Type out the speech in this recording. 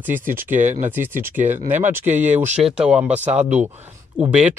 nacističke Nemačke je ušetao u ambasadu u Beču.